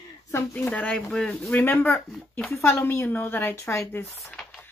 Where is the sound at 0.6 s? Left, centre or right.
Centre.